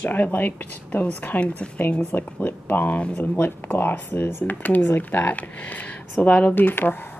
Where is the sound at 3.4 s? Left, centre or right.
Left.